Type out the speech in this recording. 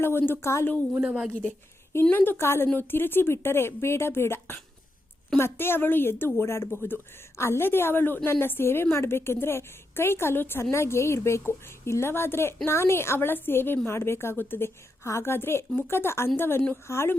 ಒಂದು ಕಾಲು ಊನವಾಗಿದೆ. ಇನ್ನೊಂದು ಕಾಲನ್ನು ತಿರುಚಿ ಬಿಟ್ಟರೆ ಬೇಡ ಬೇಡ, ಮತ್ತೆ ಅವಳು ಎದ್ದು ಓಡಾಡಬಹುದು. ಅಲ್ಲದೆ ಅವಳು ನನ್ನ ಸೇವೆ ಮಾಡಬೇಕೆಂದ್ರೆ ಕೈ ಕಾಲು ಚೆನ್ನಾಗಿಯೇ ಇರಬೇಕು. ಇಲ್ಲವಾದರೆ ನಾನೇ ಅವಳ ಸೇವೆ ಮಾಡಬೇಕಾಗುತ್ತದೆ. ಹಾಗಾದರೆ ಮುಖದ ಅಂದವನ್ನು ಹಾಳು.